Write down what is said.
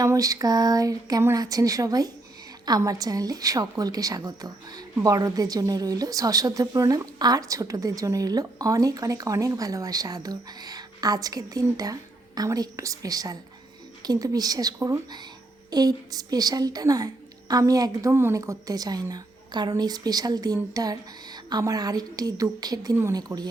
নমস্কার, কেমন আছেন সবাই? আমার চ্যানেলে সকলকে স্বাগত। বড়দের জন্য রইল সশ্রদ্ধ প্রণাম আর ছোটদের জন্য রইল অনেক অনেক অনেক ভালোবাসা, আদর। আজকের দিনটা আমার একটু স্পেশাল, কিন্তু বিশ্বাস করুন এই স্পেশালটা না আমি একদম মনে করতে চাই না, কারণ এই স্পেশাল দিনটার আমার আরেকটি দুঃখের দিন মনে করিয়ে।